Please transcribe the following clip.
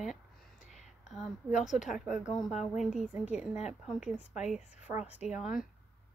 We also talked about going by Wendy's and getting that pumpkin spice frosty on.